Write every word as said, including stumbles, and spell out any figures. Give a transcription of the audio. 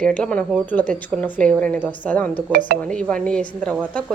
అట్లా మన హోటల్లో తెచ్చుకున్న ఫ్లేవర్ అనేది వస్తుంది, అందుకోసం అని. ఇవన్నీ వేసిన తర్వాత.